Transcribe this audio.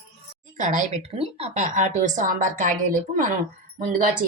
కడాయి పెట్టుకుని అటు సాంబార్ కాగేలోపు మనం ముందుగా.